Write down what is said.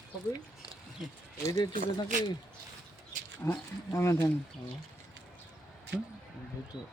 হবে এইটা টিপে নাকি? হ্যাঁ, থামেন থামেন। ভিডিও।